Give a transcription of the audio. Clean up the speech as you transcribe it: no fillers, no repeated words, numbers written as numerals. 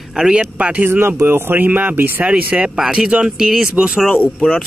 আৰু ইয়াত প্ৰাৰ্থীজনৰ বয়সৰ সীমা বিচাৰিছে, প্ৰাৰ্থীজন 30 বছৰৰ ওপৰত।